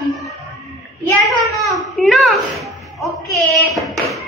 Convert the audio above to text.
Yes or no? No. Okay.